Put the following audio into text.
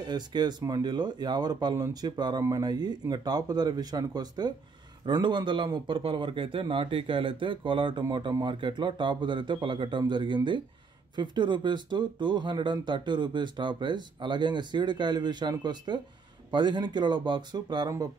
SKS మండీలో 50 రూపాయల నుంచి ప్రారంభమైనాయి. ఇంకా టాప్ ధర విషయానికి వస్తే 230 రూపాయల వరకు అయితే నాటికాయలు అయితే కోలార్ టమోటా మార్కెట్లో టాప్ ధర అయితే పలకటం జరిగింది. 50 rupees to 230 rupees top price. అలాగే ఇంకా సీడ్ కాయల విషయానికి వస్తే 15 కిలోల బాక్సు ప్రారంభ.